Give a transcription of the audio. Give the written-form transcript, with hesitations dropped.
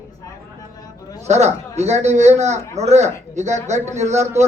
ಸರ, ಈಗ ನೀವೇನ ನೋಡ್ರಿ, ಈಗ ಗಟ್ಟಿ ನಿರ್ಧಾರ ತಗೋರಿ.